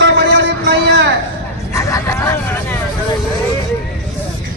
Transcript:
मर्यादित नाही आहे.